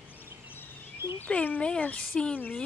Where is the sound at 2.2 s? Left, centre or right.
Centre.